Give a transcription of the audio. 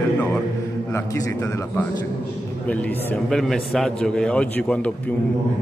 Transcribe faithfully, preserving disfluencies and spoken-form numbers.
Del Nord, la chiesetta della pace. Bellissimo, un bel messaggio che oggi quando più